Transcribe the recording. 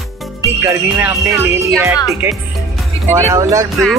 इतनी गर्मी में हमने ले लिया है टिकट और हम लोग।